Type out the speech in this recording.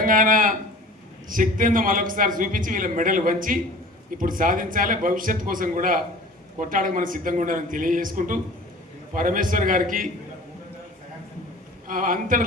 తెలంగాణ శక్తి ఏందో మరొకసారి చూపించి వీళ్ళ మెడలు వంచి ఇప్పుడు సాధించాలి. భవిష్యత్తు కోసం కూడా కొట్టాడకు మనం సిద్ధంగా ఉండాలని తెలియజేసుకుంటూ పరమేశ్వర్ గారికి అంతటి.